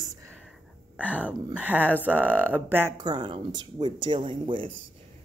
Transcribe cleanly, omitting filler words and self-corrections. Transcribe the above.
Has a background with dealing with